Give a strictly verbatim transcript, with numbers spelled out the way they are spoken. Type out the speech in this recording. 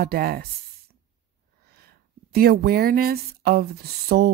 Goddess. The awareness of the soul.